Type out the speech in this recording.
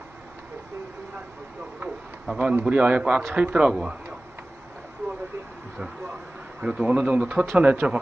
아까 물이 아예 꽉 차 있더라고. 그래서 이것도 어느 정도 터쳐냈죠.